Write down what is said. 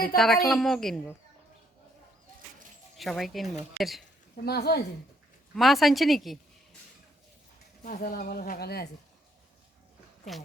তারা খালাম্মাও কিনবো, সবাই কিনবো। মাছ আনছি। মাছ আনছে নাকি? মাছ বলো সকালে আছে।